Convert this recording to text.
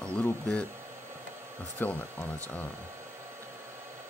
A little bit of filament on its own.